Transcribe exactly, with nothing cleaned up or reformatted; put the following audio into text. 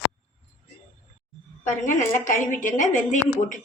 பாருங்கள், நல்லா கழுவிட்டுங்க. வெந்தயம் போட்டு.